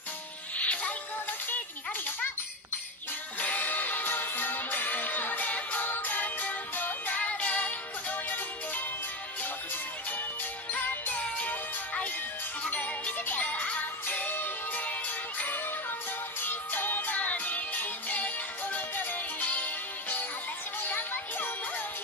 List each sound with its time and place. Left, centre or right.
0.6 s music: left
3.3 s music: left
10.7 s music: left